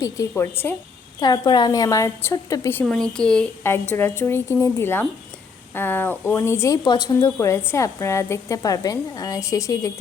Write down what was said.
বিক্রি করছে। তারপর আমি আমার ছোট্ট পিসিমণিকে একজোড়া চুড়ি কিনে দিলাম। ও নিজেই পছন্দ করেছে, আপনারা দেখতে পারবেন, শেষেই দেখতে।